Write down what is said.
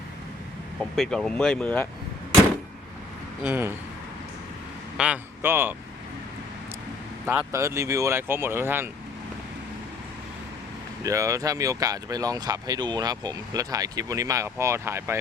ผมปิดก่อนผมเมื่อยมือแล้ว อ่ะ ก็ ตาร์เติร์ดรีวิวอะไรครบหมดแล้วท่าน เดี๋ยวถ้ามีโอกาสจะไปลองขับให้ดูนะครับผม แล้วถ่ายคลิปวันนี้มากับพ่อถ่ายไป